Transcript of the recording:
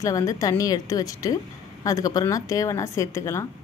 வந்து தண்ணி எடுத்து வச்சுட்டு அதுக்கப்புறம் நான் தேவைன்னா சேர்த்துக்கலாம்.